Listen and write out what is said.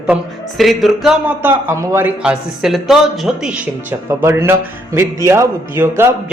శ్రీ దుర్గామాత అమ్మవారి ఆశీస్సులతో జ్యోతిష్యం చెప్పబడును. విద్య, ఉద్యోగ,